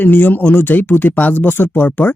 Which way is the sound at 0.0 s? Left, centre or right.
Left.